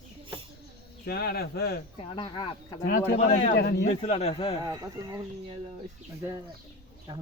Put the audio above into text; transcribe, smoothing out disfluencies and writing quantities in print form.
চেংড়া আছে। ঢাকা। চেংড়া থেকে পালাইছে টাকা নিয়ে। বেশি আছে। কত মুখ নিয়ে যাও।